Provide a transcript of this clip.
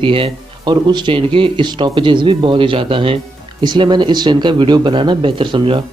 है और उस ट्रेन के स्टॉपेजेस भी बहुत ही ज़्यादा हैं, इसलिए मैंने इस ट्रेन का वीडियो बनाना बेहतर समझा।